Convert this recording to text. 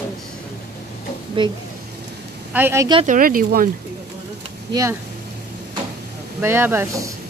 Big. I got already one. Yeah. Bayabas.